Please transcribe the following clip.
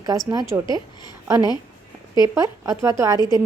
વિકાસના ચોટે અને પેપર અથવા તો આ રીતે.